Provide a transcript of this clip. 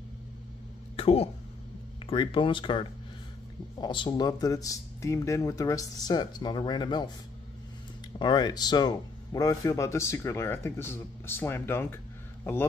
Cool. Great bonus card. Also love that it's themed in with the rest of the set. It's not a random elf. Alright, so what do I feel about this Secret Lair? I think this is a slam dunk. I love